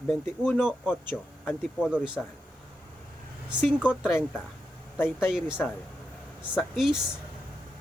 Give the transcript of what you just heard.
21-8, Antipolo Rizal. 5-30, Taytay Rizal. 6.